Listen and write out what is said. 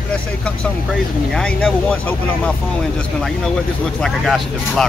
That say something crazy to me. I ain't never once opened up my phone and just been like, you know what, this looks like a guy should just block.